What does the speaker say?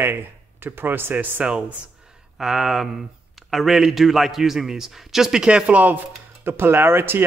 To process cells. I really do like using these. Just be careful of the polarity.